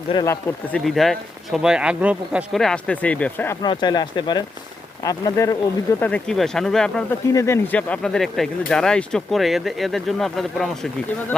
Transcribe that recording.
ধরে লাভ করতেছে বিধায় সবাই আগ্রহ প্রকাশ করে আসতেছে এই ব্যবসায়। আপনারা চাইলে আসতে পারেন। আপনাদের অভিজ্ঞতাতে কী ভাই শানুর ভাই, আপনারা তো কিনে দেন হিসাব আপনাদের একটাই, কিন্তু যারা স্টক করে এদের জন্য আপনাদের পরামর্শ কি?